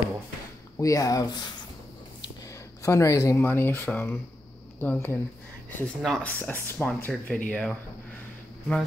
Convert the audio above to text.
We have fundraising money from Dunkin'. This is not a sponsored video.